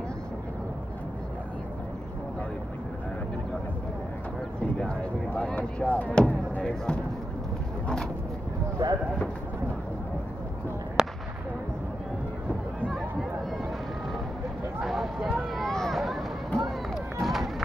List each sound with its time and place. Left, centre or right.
4.7 s speech: centre
8.8 s speech: right
11.0 s fireworks: centre
14.8 s a sound: centre
17.2 s run: centre